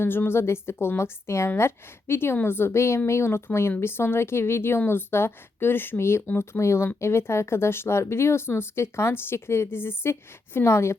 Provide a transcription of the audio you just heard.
Oyuncumuza destek olmak isteyenler videomuzu beğenmeyi unutmayın. Bir sonraki videomuzda görüşmeyi unutmayalım. Evet arkadaşlar, biliyorsunuz ki Kan Çiçekleri dizisi final yapıyor.